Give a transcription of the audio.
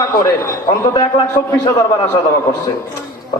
করে, অন্তত 1,24,000 বার আসা যাওয়া করছে।